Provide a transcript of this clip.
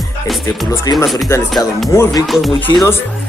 Pues los climas ahorita han estado muy ricos, muy chidos.